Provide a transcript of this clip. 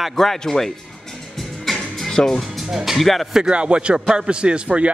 Graduate. So you got to figure out what your purpose is for your